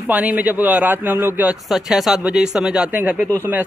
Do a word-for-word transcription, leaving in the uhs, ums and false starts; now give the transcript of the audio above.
पानी में जब रात में हम लोग छः सात बजे इस समय जाते हैं घर पे, तो उस समय।